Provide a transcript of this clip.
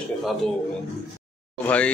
के साथ हो गए। तो भाई।